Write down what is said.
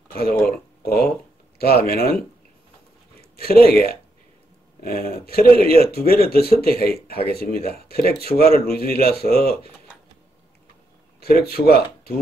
가져오고 다음에는 트랙을 두 개를 더 선택하겠습니다. 트랙 추가를 눌러서 트랙 추가 두.